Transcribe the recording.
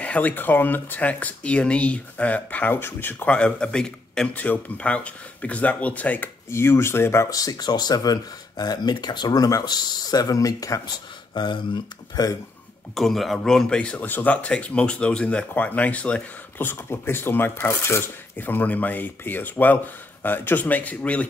Helikon Tex E&E pouch, which is quite a big empty open pouch, because that will take usually about 6 or 7 mid caps. I run about 7 mid caps per gun that I run, basically. So that takes most of those in there quite nicely, plus a couple of pistol mag pouches if I'm running my AP as well. It just makes it really